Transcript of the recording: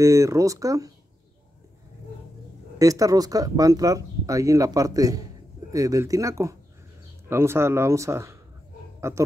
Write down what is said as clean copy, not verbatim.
Rosca. Esta rosca va a entrar ahí en la parte del tinaco. La vamos a